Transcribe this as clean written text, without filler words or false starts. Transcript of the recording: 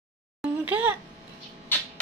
Langga.